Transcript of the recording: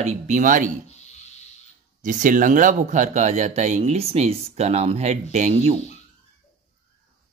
बीमारी जिसे लंगड़ा बुखार कहा जाता है, इंग्लिश में इसका नाम है डेंगू।